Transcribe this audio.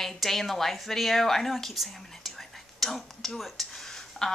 Day in the life video. I know I keep saying I'm going to do it, and I don't do it.